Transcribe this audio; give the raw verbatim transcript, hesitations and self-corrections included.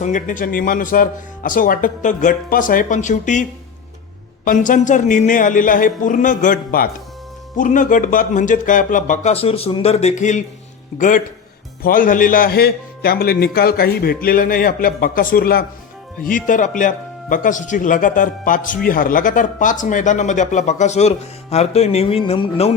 संघटनेच्या नियमानुसार असं वाटत तर गटपास आहे, पण शेवटी पंचांचा निर्णय आलेला आहे पूर्ण गट बाद. पूर्ण गट बाद म्हणजेच काय, आपला बकासूर सुंदर देखील गट फॉल झालेला आहे. त्यामुळे निकाल काही भेटलेला नाही आपल्या बकासूरला. ही तर आपल्या बकासूरची लगातार पाचवी हार. लगातार पाच मैदानामध्ये आपला बकासूर हारतोय. नेहमी नऊ.